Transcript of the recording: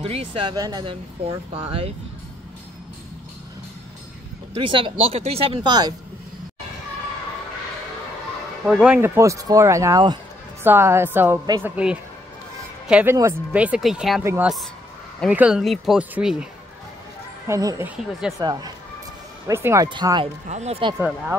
37 and then 45. 37, locker 375. We're going to post 4 right now. So basically, Kevin was basically camping us, and we couldn't leave post 3. And he was just wasting our time. I don't know if that's allowed.